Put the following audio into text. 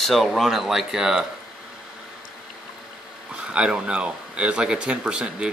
Cell run at like, I don't know, it's like a 10% duty.